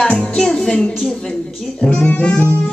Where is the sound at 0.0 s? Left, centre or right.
Centre.